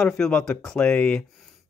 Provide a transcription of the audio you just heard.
How to feel about the clay.